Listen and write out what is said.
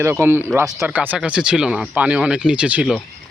এরকম রাস্তার কাছাকাছি ছিল না, পানি অনেক নিচে ছিল।